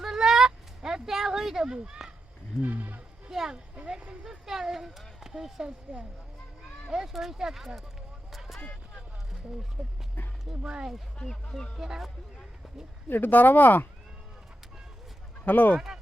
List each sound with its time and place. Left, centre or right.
0.0 s a sound: centre
2.6 s speech: right
3.2 s speech: centre
5.9 s speech: right
6.9 s speech: centre
8.3 s a sound: centre
9.8 s speech: right
11.8 s speech: centre
13.1 s speech: left
15.4 s speech: left